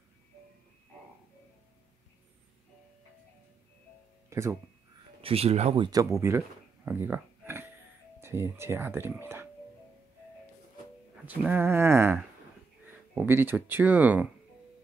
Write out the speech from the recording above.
계속 주시를 하고 있죠, 모빌을. 아기가. 제 아들입니다. 하준아, 모빌이 좋쥬?